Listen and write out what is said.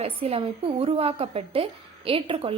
அரசியலமைப்பு உருவாக்கப்பட்டு ஏற்றுக்கொள்ள.